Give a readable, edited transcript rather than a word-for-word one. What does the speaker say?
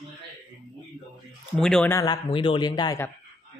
หมูอินโดน่ารักหมูอินโดเลี้ยงได้ครับ